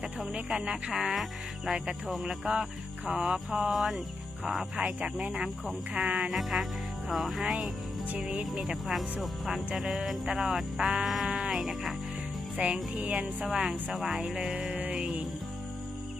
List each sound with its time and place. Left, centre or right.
0.5 s music: centre
4.8 s music: centre
6.3 s speech: centre
8.3 s music: centre
12.5 s music: right
13.2 s music: centre
13.9 s speech: centre
14.2 s music: centre